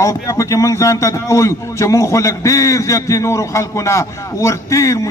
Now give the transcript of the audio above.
او بیا پکې موږ ځان ته دا وایو چې موږ خو لږ ډېر زیات دي نورو خلکو نه ورتېر.